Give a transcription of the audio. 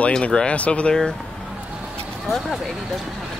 Lay in the grass over there. I love how baby doesn't have